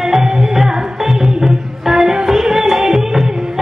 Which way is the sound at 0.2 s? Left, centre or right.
Centre.